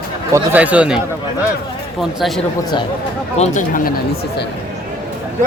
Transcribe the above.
কত চাইছো উনি? 50-এর ওপর চাই, 50 ভাঙে না, নিচে চাই।